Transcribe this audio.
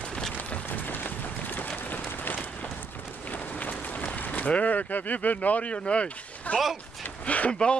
Eric, have you been naughty or nice? Both! Both.